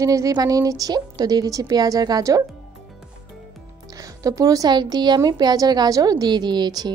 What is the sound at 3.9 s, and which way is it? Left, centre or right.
A woman's voice, right.